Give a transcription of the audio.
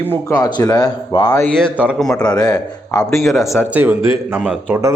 திமுக ஆட்சியில் வாயே திறக்க மாட்டாரு அப்படிங்கிற சர்ச்சை வந்து நம்ம தொடர்ந்து.